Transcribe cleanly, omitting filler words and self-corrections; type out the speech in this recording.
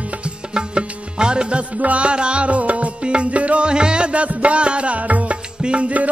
और 10 द्वारा रो पिंजरो है, 10 द्वारा रो पिंजरो।